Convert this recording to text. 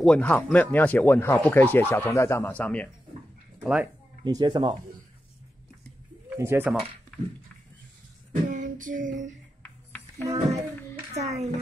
问号，没有，你要写问号，不可以写小虫在大马上面。来，你写什么？你写什么？三只马在。